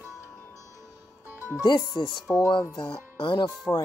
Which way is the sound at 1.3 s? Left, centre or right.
Right.